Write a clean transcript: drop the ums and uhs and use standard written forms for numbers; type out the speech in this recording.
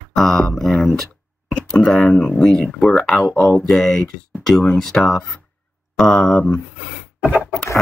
And then we were out all day just doing stuff.